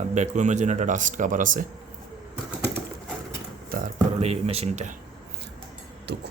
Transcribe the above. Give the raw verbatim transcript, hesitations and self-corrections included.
ভ্যাকুয়ামের জন্য একটা dust cover আছে। তারপর হলো এই মেশিনটা। তো।